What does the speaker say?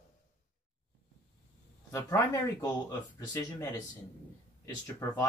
The primary goal of precision medicine is to provide